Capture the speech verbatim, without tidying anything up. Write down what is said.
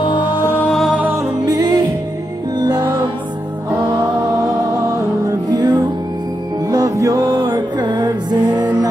All of me loves all of you. Love your curves and